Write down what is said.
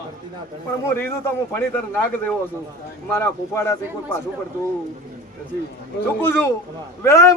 પણ હું રીઝું તો હું ફણીધર નાગ જેવો છું. મારા ફૂફાડાથી કોઈ પાછું પડતું નથી. ચૂકું છું વેળાએ.